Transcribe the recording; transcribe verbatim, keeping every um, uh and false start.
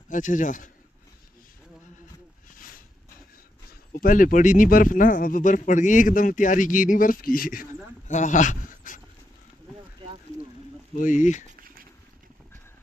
अच्छा अच्छा, वो पहले पड़ी नहीं बर्फ ना, अब बर्फ पड़ गई एकदम, तैयारी की नहीं बर्फ की। हाँ वही।